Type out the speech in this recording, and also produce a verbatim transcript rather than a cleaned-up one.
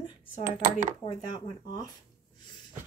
So I've already poured that one off.